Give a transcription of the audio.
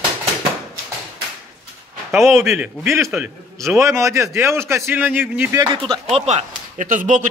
Кого убили? Убили, что ли? Живой, молодец. Девушка, сильно не бегай туда. Опа! Это сбоку.